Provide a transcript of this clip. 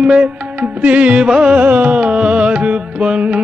में दीवार बन।